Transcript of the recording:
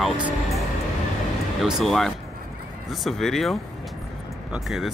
Out. It was still alive. Is this a video? Okay, this.